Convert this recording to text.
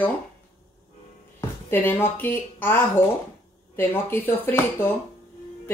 Tenemos aquí ajo, tenemos aquí sofrito.